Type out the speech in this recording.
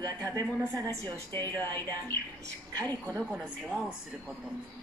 が食べ物探しをしている間、しっかりこの子の世話をすること。